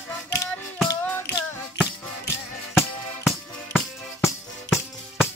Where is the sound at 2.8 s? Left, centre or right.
Centre.